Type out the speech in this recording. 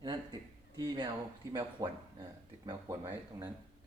นั่นติดที่แมวข่วนติดแมวข่วนไว้ตรงนั้น